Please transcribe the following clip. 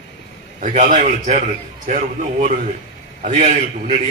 அதுக்காக தான் இவ்வளவு சேர் இருக்கு. சேர் வந்து ஒவ்வொரு அதிகாரிகளுக்கு முன்னாடி.